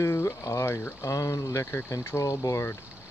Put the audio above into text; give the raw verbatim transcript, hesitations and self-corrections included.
You are your own liquor control board.